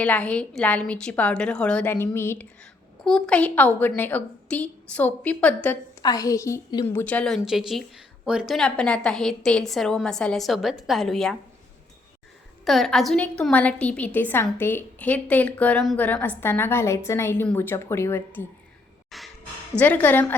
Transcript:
आहे लाल मिरची पावडर, हळद आणि मीठ. खूप काही अवघड नाही, अगदी सोपी पद्धत आहे ही लिंबूच्या लोणच्याची. वरतून आपण आता हे तेल सर्व मसाल्यासोबत घालूया. तर अजून एक तुम्हाला टीप इथे सांगते, हे तेल गरम गरम असताना घालायचं नाही लिंबूच्या फोडीवरती. जर गरम